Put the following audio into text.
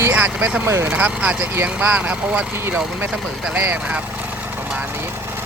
อาจจะไม่เสมอนะครับ อาจจะเอียงบ้างนะครับ เพราะว่าที่เรามันไม่เสมอแต่แรกนะครับ ประมาณนี้